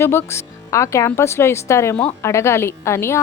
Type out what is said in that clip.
Books ఆ క్యాంపస్లో ఇస్తారేమో అడగాలి అని.